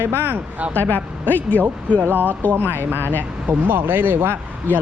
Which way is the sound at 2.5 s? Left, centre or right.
Right.